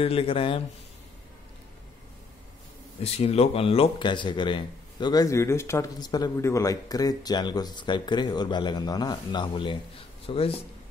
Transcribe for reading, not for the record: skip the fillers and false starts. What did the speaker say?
लेकर आए हैं screen lock unlock कैसे करें। तो guys video start करने से पहले वीडियो को लाइक करें, चैनल को सब्सक्राइब करें और बेल आइकन दबाना ना भूलें। So guys.